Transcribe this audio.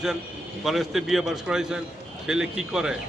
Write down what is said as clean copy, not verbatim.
College থেকে বিয়ে pass করাইছেন, ছেলে কি করে?